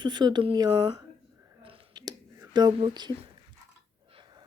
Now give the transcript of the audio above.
Susadım ya. Şuradan bakayım.